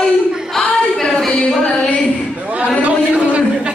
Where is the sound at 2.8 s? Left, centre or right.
Right.